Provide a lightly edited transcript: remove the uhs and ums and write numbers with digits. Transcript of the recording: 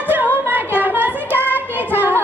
छेउमा क्याम्पस क्याकी छ।